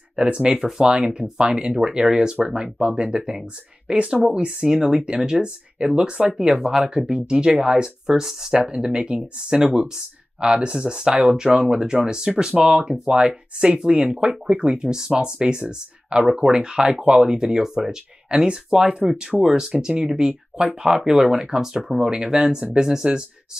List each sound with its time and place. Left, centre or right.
0.1 s speech: right
0.8 s speech: right
16.9 s speech: right